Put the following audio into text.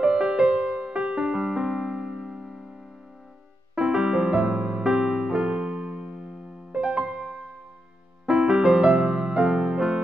(no speech)